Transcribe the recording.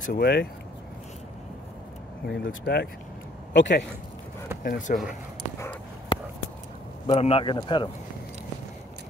Away. When he looks back, okay, and it's over. But I'm not going to pet him.